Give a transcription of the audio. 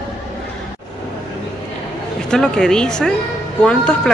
Esto es lo que dice cuántos